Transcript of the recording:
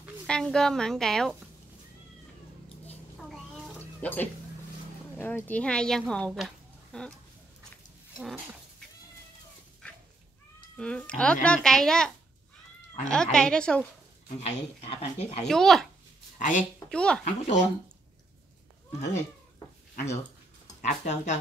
Ăn cơm mà ăn kẹo. Nhóc đi. Rồi, chị hai giang hồ kìa. Đó. Đó. Ừ. Ớt đó, cay đó. Ớt cay đó Su. Ăn thầy cạp ăn chế thầy. Chua. Thầy. Chua. Không có chua. Ăn thử đi. Ăn được. Cạp cho.